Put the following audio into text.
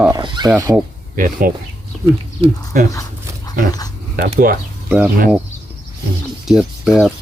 86 86สามตัว 86 78